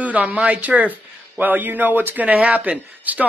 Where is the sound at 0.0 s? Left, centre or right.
Right.